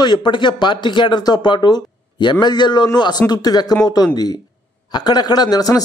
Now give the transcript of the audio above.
ఇప్పటికే పార్టీ కేడర్తో పాటు ఎమ్మెల్యేల్లోనూ అసంతృప్తి వ్యక్తమవుతోంది. అక్కడక్కడ నిరసన.